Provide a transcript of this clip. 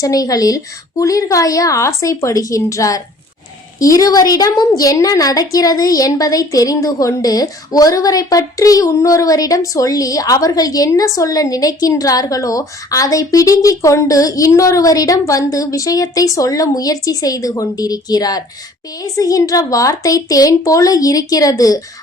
பிரச்சனைகளில் குளிர்காய ஆசைப்படுகின்றார். இருவரிடமும் என்ன நடக்கிறது என்பதை தெரிந்து கொண்டு ஒருவரை பற்றி இன்னொருவரிடம் சொல்லி அவர்கள் என்ன சொல்ல நினைக்கின்றார்களோ அதை பிடுங்கிக் கொண்டு இன்னொருவரிடம் வந்து விஷயத்தை சொல்ல முயற்சி செய்து கொண்டிருக்கிறார். பேசுகின்ற வார்த்தை தேன் போல இருக்கிறது.